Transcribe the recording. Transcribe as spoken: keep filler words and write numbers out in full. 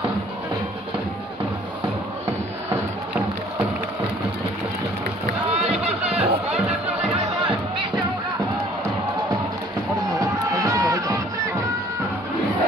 あれも。